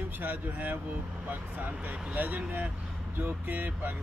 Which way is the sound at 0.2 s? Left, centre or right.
Right.